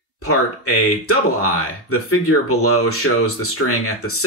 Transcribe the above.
Part A double I. The figure below shows the string at the